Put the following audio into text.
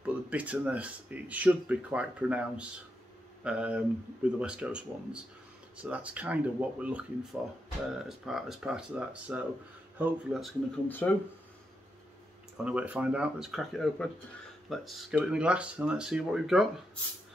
But the bitterness, it should be quite pronounced with the West Coast ones. So that's kind of what we're looking for as part of that. So hopefully that's going to come through. Only way to find out, let's crack it open. Let's get it in a glass and let's see what we've got.